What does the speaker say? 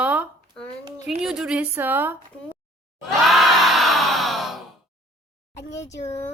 아니. 빙유두루 했어. 안 해줘.